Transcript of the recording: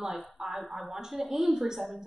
Like, I want you to aim for 7.